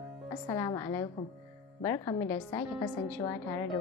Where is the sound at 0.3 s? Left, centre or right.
Centre.